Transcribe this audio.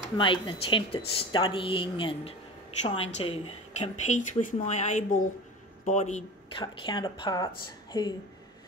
Made an attempt at studying and trying to compete with my able-bodied counterparts who